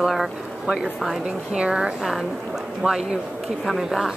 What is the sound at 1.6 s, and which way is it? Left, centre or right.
Speech, centre.